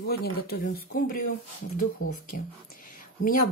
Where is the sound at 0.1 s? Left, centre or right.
Left.